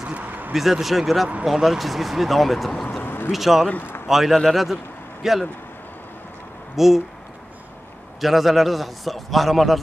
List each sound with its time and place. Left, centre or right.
0.2 s a sound: right
0.5 s a man's voice: centre
3.0 s a sound: left
3.3 s a man's voice: centre
6.8 s a man's voice: centre
8.2 s a man's voice: centre